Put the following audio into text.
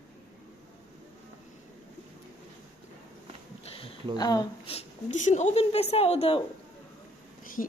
Close. Ah, bisschen oben besser oder hier?